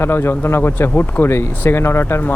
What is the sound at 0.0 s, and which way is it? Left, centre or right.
Speech, left.